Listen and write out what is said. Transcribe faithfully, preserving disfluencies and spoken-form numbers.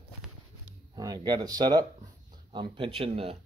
All right, got it set up. I'm pinching the